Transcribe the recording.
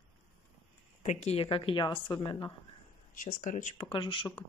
Такие, как я особенно. Сейчас, короче, покажу, что купила.